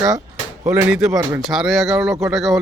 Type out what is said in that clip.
টাকা হলে নিতে পারবেন, 11.5 লক্ষ টাকা হলে।